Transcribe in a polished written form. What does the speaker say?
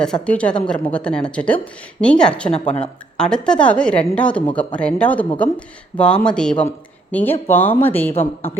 சத்யோஜாதம்ங்கிற முகத்தை நினச்சிட்டு நீங்கள் அர்ச்சனை பண்ணணும். அடுத்ததாக ரெண்டாவது முகம் வாமதேவம். நீங்கள் வாமதேவம் அப்படி.